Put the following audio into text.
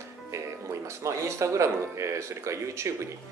思います。インスタグラム、それから YouTube に。